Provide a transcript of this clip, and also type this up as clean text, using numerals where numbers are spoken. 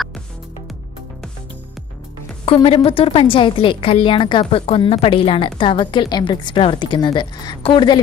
കുമരംപുത്തൂർ പഞ്ചായത്തിലെ കല്യാണക്കാപ്പ് കൊന്നപ്പടിയിലാണ് തവക്കൽ എംബ്രിക്സ് പ്രവർത്തിക്കുന്നത്. കൂടുതൽ